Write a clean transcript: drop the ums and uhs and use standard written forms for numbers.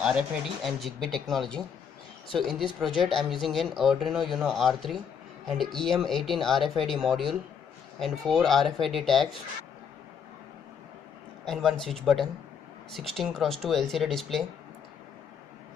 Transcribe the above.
RFID and Zigbee technology. So in this project I am using an Arduino Uno R3 and EM18 RFID module and 4 RFID tags and one switch button, 16x2 LCD display.